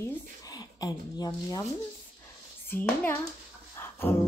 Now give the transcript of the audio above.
And yum yums. Xena.